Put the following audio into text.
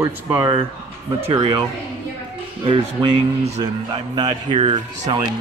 Sports bar material. There's wings, and I'm not here selling.